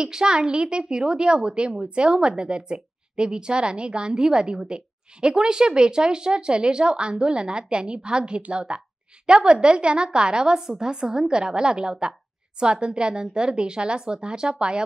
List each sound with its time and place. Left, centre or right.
0.0 s a woman's voice: centre